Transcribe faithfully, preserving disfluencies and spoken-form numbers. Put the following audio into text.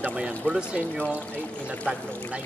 Damayang Buluseño ay itinatag noong.